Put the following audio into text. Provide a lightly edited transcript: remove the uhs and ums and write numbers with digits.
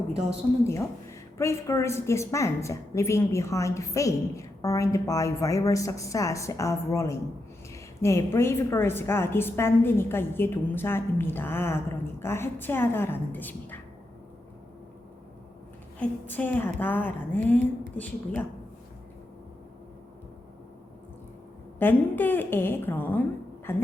믿었었는데요. Brave Girls disbands, leaving behind fame earned by viral success of Rolling. 네, Brave Girls가 disband니까 이게 동사입니다. 그러니까 해체하다라는 뜻입니다. 해체하다라는 뜻이고요. 밴드의 그럼 반대.